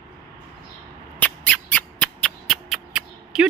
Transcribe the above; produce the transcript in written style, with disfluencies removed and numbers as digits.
Cute.